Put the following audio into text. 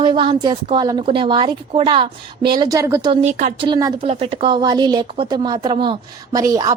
వివాహం చేసుకోవాలనుకునే వారికి కూడా మేలు జరుగుతుంది. ఖర్చులను అదుపులో పెట్టుకోవాలి, లేకపోతే మాత్రము మరి.